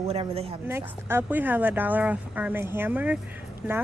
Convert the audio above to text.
Whatever they have. Next up, we have $1 off Arm & Hammer. Not